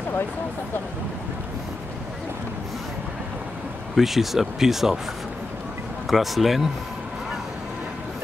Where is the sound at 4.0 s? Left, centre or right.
Centre.